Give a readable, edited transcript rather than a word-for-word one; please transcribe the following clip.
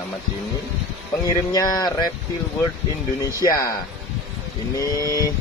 Alamat sini. Pengirimnya Reptile World Indonesia. Ini.